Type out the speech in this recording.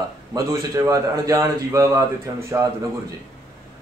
مدهوش چيو آهي ته اڻڄاڻ جي وهه واهه تي ٿيڻ شاد نه گهرجي.